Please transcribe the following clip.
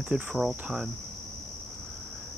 For all time.